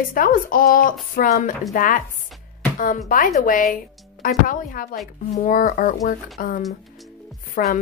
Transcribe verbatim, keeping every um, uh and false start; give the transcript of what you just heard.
So that was all from that. Um, by the way, I probably have like more artwork um, from